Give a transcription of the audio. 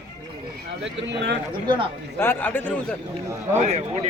Sir, அப்படியே திரும்ப sir.